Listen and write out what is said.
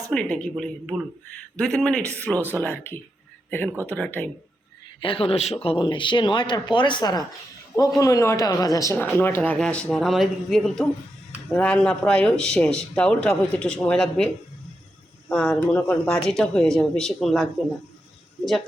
Minute নাকি বলি ভুল, 2-3 মিনিট স্লো চলে আর কি। দেখেন কতটা টাইম, এখনও খবর নেই। সে 9টার পরে ছাড়া ও কোনো 9টা বাজে আসে না, 9টার আগে আসে না। আর আমার এদিক দিয়ে কিন্তু রান্না প্রায় ওই শেষ, ডাউলটা হইতে একটু সময় লাগবে, আর মনে করেন ভাজিটা হয়ে যাবে, বেশিক্ষণ লাগবে না। যাক।